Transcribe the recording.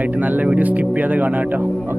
നല്ല video skip ചെയ്യാതെ കാണാം കേട്ടോ.